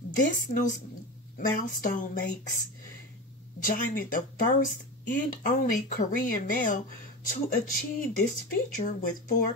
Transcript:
This new milestone makes Jimin the first and only Korean male to achieve this feature with 4